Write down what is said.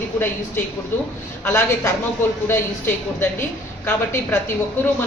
కూడా యూజ్ చేయకూడదు. అలాగే థర్మాకోల్ కూడా యూజ్ చేయకూడదండి. కాబట్టి ప్రతి ఒక్కరూ.